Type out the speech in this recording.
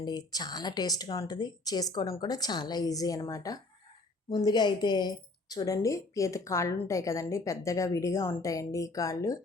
చాలా టేస్ట్గా ఉంటుంది, చేసుకోవడం కూడా చాలా ఈజీ అనమాట. ముందుగా అయితే చూడండి, పీత కాళ్ళు ఉంటాయి కదండి, పెద్దగా విడిగా ఉంటాయండి ఈ కాళ్ళు.